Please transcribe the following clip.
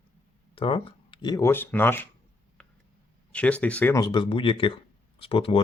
Так, і ось наш чистий синус без будь-яких спотворень.